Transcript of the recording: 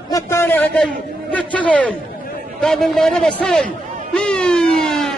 نە تانە ئەگەی نە چەگۆی تا ملمانە بەسەوەی.